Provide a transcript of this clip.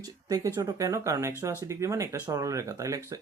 থেকে ছোট কেন? কারণ 180 ডিগ্রি মানে একটা সরল রেখা, তাহলে।